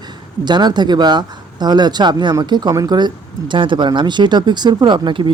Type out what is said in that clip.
জানার থাকে বা তাহলে আচ্ছা আপনি আমাকে কমেন্ট করে জানাতে পারেন, আমি সেই টপিক্সের উপর আপনাকে।